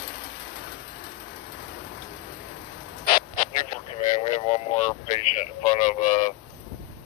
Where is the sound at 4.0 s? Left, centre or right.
Left.